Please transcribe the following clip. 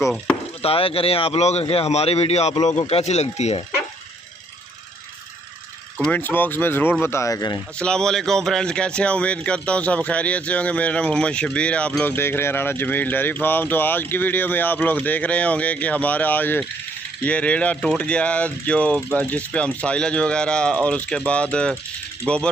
को बताया करें आप लोग कि हमारी वीडियो आप लोगों को कैसी लगती है, कमेंट्स बॉक्स में ज़रूर बताया करें। अस्सलाम वालेकुम फ्रेंड्स, कैसे हैं? उम्मीद करता हूँ सब खैरियत से होंगे। मेरा नाम मोहम्मद शबीर है, आप लोग देख रहे हैं राणा जमील डेयरी फार्म। तो आज की वीडियो में आप लोग देख रहे होंगे कि हमारा आज ये रेड़ा टूट गया है, जो जिस पे हम साइलेज वगैरह और उसके बाद गोबर।